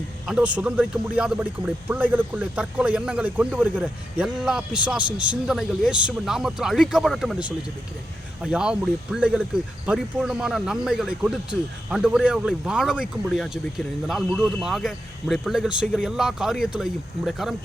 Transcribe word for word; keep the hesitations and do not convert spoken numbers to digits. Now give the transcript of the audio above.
ஆண்டவர் சுதந்திரிக்க முடியாதபடிக்கு உம்முடைய பிள்ளைகளுக்குள்ளே தற்கொலை எண்ணங்களை கொண்டு வருகிற எல்லா பிசாசின் சிந்தனைகள் இயேசுவின் நாமத்தில் அழிக்கப்படட்டும் என்று சொல்லி ஜெபிக்கிறேன். ஐயா, உம்முடைய பிள்ளைகளுக்கு பரிபூர்ணமான நன்மைகளை கொடுத்து ஆண்டவரே அவர்களை வாழ வைக்கும்படியாக ஜெபிக்கிறேன். இந்த நாள் முழுவதுமாக உம்முடைய பிள்ளைகள் செய்கிற எல்லா காரியத்திலையும் உம்முடைய கரம்.